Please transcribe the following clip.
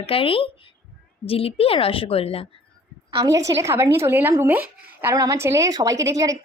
তরকারি, জিলিপি আর রসগোল্লা। আমি আর ছেলে খাবার নিয়ে চলে এলাম রুমে, কারণ আমার ছেলে সবাইকে দেখলে আর।